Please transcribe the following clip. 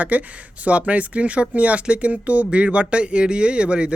থাকে। সো আপনার স্ক্রিনশট নিয়ে আসলে কিন্তু ভিড়ভাট্টা এড়িয়েই এবার ঈদের।